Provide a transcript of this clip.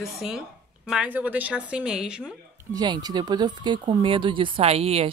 Assim, mas eu vou deixar assim mesmo. Gente, depois eu fiquei com medo de sair.